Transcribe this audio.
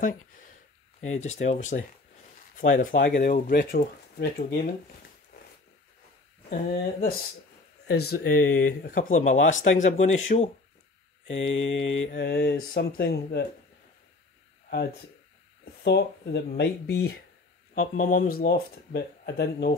think. Just to obviously fly the flag of the old Retrogaming. This is a couple of my last things I'm going to show. Is something that I'd thought that might be up my mum's loft, but I didn't know.